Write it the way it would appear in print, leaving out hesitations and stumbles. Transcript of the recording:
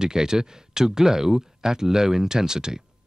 Indicator to glow at low intensity.